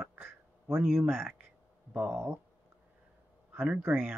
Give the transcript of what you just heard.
One UMAK ball, 100 grams.